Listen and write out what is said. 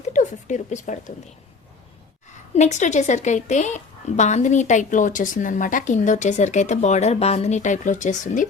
250 rupees పడుతుంది. Next వచ్చేసరికి అయితే బాందిని టైప్లో వచ్చేస్తుంది అనమాట. కింద వచ్చేసరికి అయితే బార్డర్ బాందిని టైప్లో వచ్చేస్తుంది.